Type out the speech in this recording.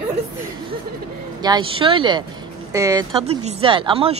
Yani şöyle tadı güzel ama.